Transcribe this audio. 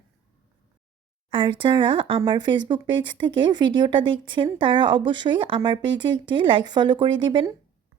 আর যারা আমার Facebook page থেকে ভিডিওটা দেখছেন তারা অবশ্যই আমার পেজে একটি লাইক ফলো করে দিবেন।